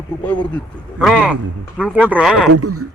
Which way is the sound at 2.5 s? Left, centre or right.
Right.